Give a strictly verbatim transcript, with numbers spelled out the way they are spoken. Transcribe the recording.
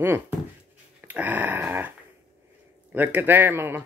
Mm. Ah. Look at there, Mama.